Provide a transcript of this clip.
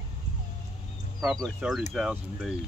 Probably 30,000 bees.